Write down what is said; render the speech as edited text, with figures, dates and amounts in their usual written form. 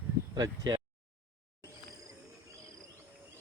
Radya.